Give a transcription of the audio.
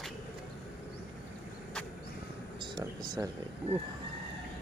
Besar-besar.